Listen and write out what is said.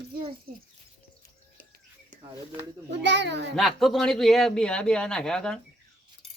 નાખો પાણી તું એ બે બે નાખ્યા કણ.